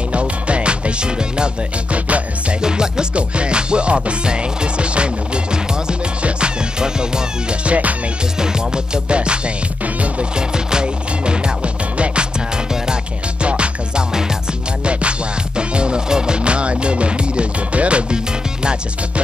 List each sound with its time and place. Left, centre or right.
0.1 s music: right
1.9 s music: right
2.6 s music: right
3.2 s music: right
7.6 s music: right
8.4 s music: right
9.9 s music: right
10.3 s music: right
12.4 s music: right
13.4 s music: right